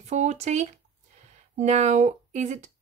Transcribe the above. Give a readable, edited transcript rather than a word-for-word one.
40. Now, is it